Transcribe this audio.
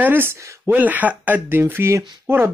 مارس، والحق قدم فيه. وربنا.